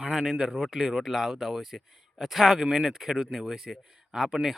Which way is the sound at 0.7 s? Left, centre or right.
Centre.